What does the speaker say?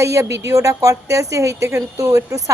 ভিডিওটা করতে আছি, সেইতে কিন্তু একটু।